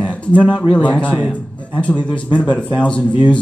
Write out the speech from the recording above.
No, not really. Like actually, there's been about 1,000 views.